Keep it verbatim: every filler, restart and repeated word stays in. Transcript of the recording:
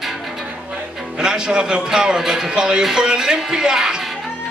And I shall have no power but to follow you for Olympia!